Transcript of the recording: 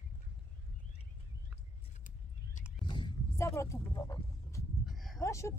برو تو برو. برو شو.